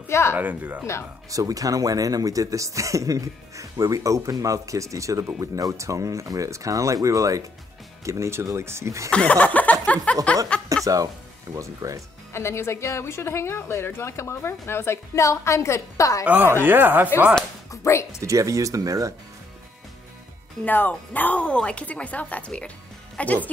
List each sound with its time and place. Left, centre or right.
0.1 s a woman's voice: left
0.4 s speech: right
1.3 s speech: right
9.1 s chuckle: centre
10.3 s speech: centre
10.7 s speech: right
12.3 s a woman's voice: left
16.3 s speech: right
17.6 s speech: left
18.2 s speech: right
20.6 s speech: left